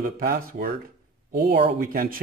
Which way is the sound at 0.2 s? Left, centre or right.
Right.